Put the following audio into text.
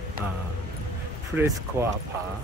프레스코화파.